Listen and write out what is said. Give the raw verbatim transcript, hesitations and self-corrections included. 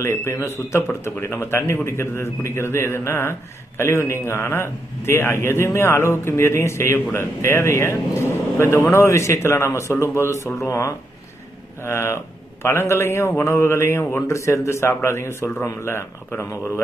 எப்பயுமே சுத்தப்படுத்தக்கூடிய, நம்ம தண்ணி குடிக்கிறது குடிக்கிறது எதுன்னா கழிவு நீங்க. ஆனால் தே எதுவுமே அளவுக்கு மீறியும் செய்யக்கூடாது. தேவையை இப்போ இந்த உணவு விஷயத்தில் நம்ம சொல்லும்போது சொல்கிறோம், பழங்களையும் உணவுகளையும் ஒன்று சேர்ந்து சாப்பிடாதீங்கன்னு சொல்கிறோம்ல. அப்போ நம்ம ஒரு